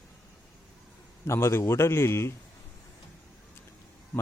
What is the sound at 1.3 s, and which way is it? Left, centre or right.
Speech, left.